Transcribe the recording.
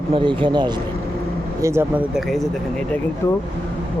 আপনার এইখানে আসবেন। এই যে আপনাদের দেখা, এই যে দেখেন, এটা কিন্তু।